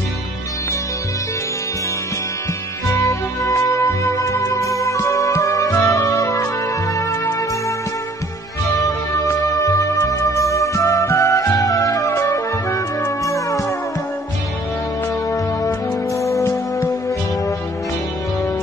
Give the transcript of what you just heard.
(no speech)